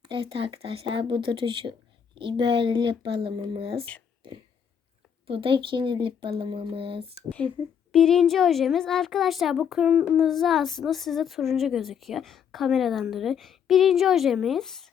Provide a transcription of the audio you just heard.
Evet arkadaşlar, bu da ruju, böyle lip balmımız. Bu da ikinci lip balmımız. Birinci ojemiz arkadaşlar, bu kırmızı aslında size turuncu gözüküyor. Kameradan dolayı. Birinci ojemiz.